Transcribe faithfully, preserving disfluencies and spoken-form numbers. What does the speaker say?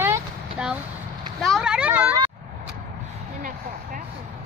Đâu? Đâu đã đứt đâu. Nên là cỏ cát.